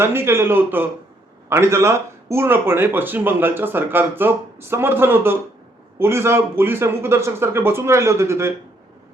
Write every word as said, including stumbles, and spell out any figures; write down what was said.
केलेलं होतं आणि त्याला पूर्णपणे पश्चिम बंगालच्या सरकारचं समर्थन होतं. पोलीस पोलीस हे मूकदर्शक सारखे बसून राहिले होते तिथे.